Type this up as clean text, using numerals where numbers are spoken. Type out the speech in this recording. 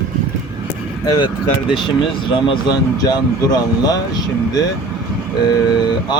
Evet, kardeşimiz Ramazan Can Duran'la şimdi.